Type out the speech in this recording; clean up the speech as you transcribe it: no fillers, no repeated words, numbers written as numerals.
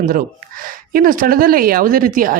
ಎಂದರು. ಇನ್ನು ಸ್ಥಳದಲ್ಲೇ ಯಾವುದೇ ರೀತಿಯ.